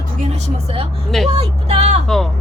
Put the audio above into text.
두 개나 심었어요? 네. 와, 이쁘다. 어.